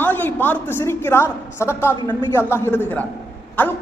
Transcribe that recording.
நாயை பார்த்து சிரிக்கிறார், சதக்காவின் நன்மையை அல்லாஹ் எழுதுகிறார். அல்.